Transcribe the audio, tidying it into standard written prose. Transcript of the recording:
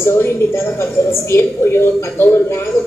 Soy invitada para todos los tiempos, yo para todos lados.